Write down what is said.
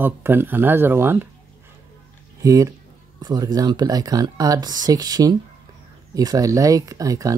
Open another one. Here, for example, I can add section. If I like, I can.